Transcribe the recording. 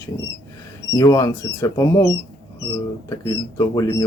Нюанси — це помол, такий доволі.